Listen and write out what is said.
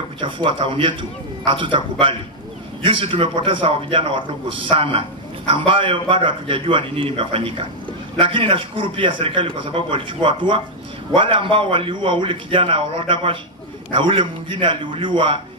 Kuchafua tauni yetu hatutakubali. Juzi tumepoteza wa vijana wadogo sana ambayo bado hatujajua ni nini imefanyika, lakini nashukuru pia serikali kwa sababu walichukua hatua. Wale ambao waliua ule kijana wa Oldapash na ule mwingine aliuliwa.